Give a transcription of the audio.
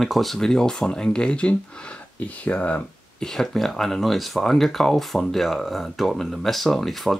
Ein kurzes Video von Engaging. Ich hätte mir ein neues Wagen gekauft von der Dortmunder Messe und ich wollte